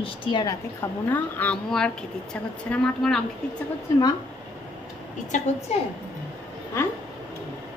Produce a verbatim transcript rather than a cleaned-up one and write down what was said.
মিষ্টি আর রাতে খাবো না, আমও আর খেতে ইচ্ছা করছে না। মা, তোমার আম খেতে ইচ্ছা করছে? মা, ইচ্ছা করছে? হ্যাঁ।